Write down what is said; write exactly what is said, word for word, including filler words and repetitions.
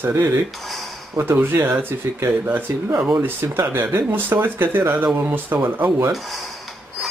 سريرك وتوجيه هاتفك إلى هذه اللعبة والاستمتاع بها. مستويات كثيرة، هذا هو المستوى الأول.